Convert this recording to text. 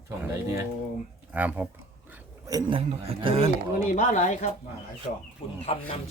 ช่องใดเนี่ย อามครับ เอ็นนังอาจารย์ มื้อนี้มาหลายครับ มาหลายช่อง บุญธรรมนำ